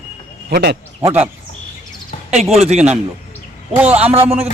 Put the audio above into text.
হঠাৎ? হঠাৎ এই গলি থেকে নামলো ও। আমরা মনে করি।